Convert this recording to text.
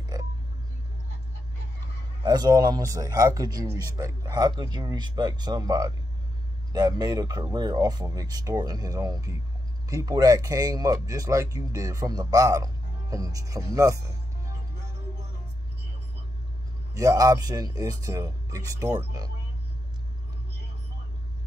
That. That's all I'm gonna say. How could you respect? How could you respect somebody that made a career off of extorting his own people? People that came up just like you did from the bottom, from nothing. Your option is to extort them.